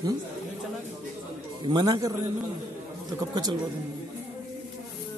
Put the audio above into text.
मना कर रहे हैं ना, तो कब का चलवा दूंगा।